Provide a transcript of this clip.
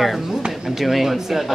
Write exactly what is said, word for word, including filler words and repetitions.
I'm doing.